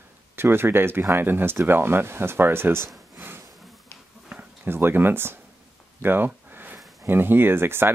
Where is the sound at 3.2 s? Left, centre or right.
Right.